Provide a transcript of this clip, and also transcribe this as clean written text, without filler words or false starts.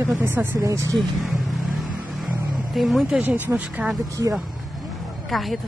Aconteceu um acidente aqui. Tem muita gente machucada aqui, ó. Carreta.